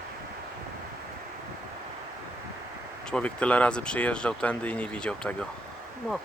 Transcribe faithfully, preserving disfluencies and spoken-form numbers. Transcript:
Człowiek tyle razy przyjeżdżał tędy i nie widział tego. No.